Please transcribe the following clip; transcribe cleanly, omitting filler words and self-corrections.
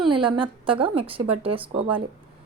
ఇలా మెత్తగా మిక్సీ పట్టేసుకోవాలి.